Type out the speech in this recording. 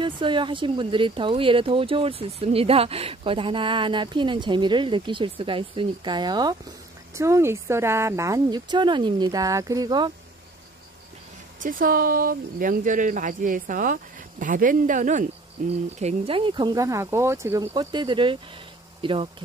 였어요 하신 분들이 더욱 예를 더욱 좋을 수 있습니다. 꽃 하나하나 피는 재미를 느끼실 수가 있으니까요. 중익소라 16,000원입니다. 그리고 추석 명절을 맞이해서 라벤더는 굉장히 건강하고 지금 꽃대들을 이렇게